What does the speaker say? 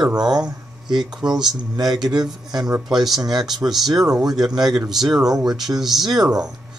equals negative, and replacing x with 0, we get negative 0, which is 0.